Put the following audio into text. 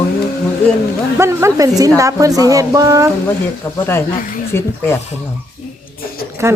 มื้ออื่น มันเป็นศีลดับเพิ่นสิเฮ็ดบ่ เพิ่นบ่เฮ็ดก็บ่ได้เนาะศีลแปดเพิ่นว่า คัน